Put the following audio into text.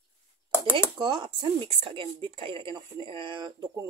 Da·ode iko apsan mix ka·gen, beat ka·e ra·gen, dokong.